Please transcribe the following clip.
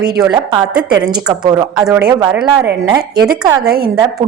வீடியோல பார்த்து தெரிஞ்சுக்க போறோம். அதோடைய வரலாறு என்ன, எதுக்காக இந்த